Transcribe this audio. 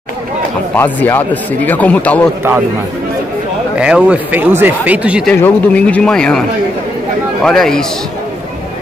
Rapaziada, se liga como tá lotado, mano. É os efeitos de ter jogo domingo de manhã, mano. Olha isso.